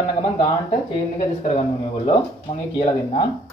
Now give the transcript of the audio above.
ගමන් ගානට චේන් එක ඇඩ්ජස්ට් කරගන්න ඕනේ ඔයගොල්ලෝ. මම ඒක කියලා දෙන්නම්.